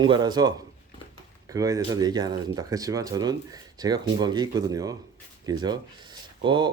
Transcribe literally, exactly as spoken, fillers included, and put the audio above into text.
전문가라서 그거에 대해서는 얘기 안 하겠습니다. 그렇지만 저는 제가 공부한 게 있거든요. 그래서 꼭.